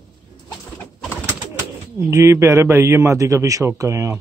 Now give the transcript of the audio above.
जी प्यारे भाई, ये मादी का भी शौक करें आप।